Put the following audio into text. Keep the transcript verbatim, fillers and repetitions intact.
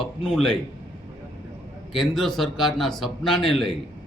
સપનું લઈ, કેન્દ્ર સરકારના સપનાને લઈ.